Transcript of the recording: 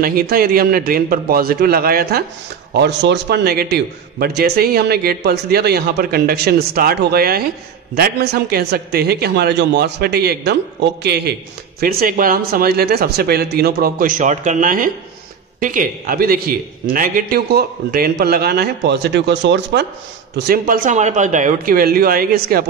नहीं था यदि हमने ड्रेन पर पॉजिटिव लगाया था और सोर्स पर नेगेटिव, बट जैसे ही हमने गेट पल्स दिया तो यहाँ पर कंडक्शन स्टार्ट हो गया है। That means हम कह सकते हैं कि हमारा जो मॉसफेट है ये एकदम ओके है। फिर से एक बार हम समझ लेते हैं। सबसे पहले तीनों प्रोब को शॉर्ट करना है, ठीक है। अभी देखिए नेगेटिव को ड्रेन पर लगाना है, पॉजिटिव को सोर्स पर। तो सिंपल सा हमारे पास डायोड की वैल्यू आएगी, इसके।